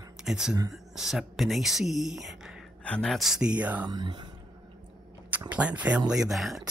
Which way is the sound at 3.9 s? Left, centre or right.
Right.